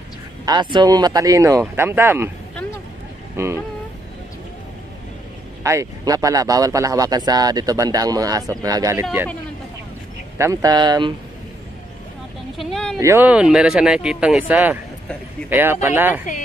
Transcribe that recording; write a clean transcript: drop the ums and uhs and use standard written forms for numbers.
Asong matalino. Tamtam. Ay, nga pala, bawal pala hawakan sa dito banda ang mga aso. Nagagalit yan. Tamtam. Yun, meron siya nakikitang isa. Kaya pala.